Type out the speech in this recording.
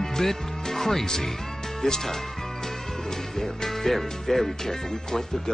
Bit crazy. This time, we're going to be very, very, very careful. We point the gun.